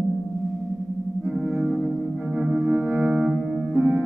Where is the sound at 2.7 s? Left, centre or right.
Right.